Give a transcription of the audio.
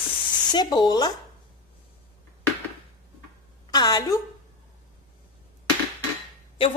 Cebola, alho. Eu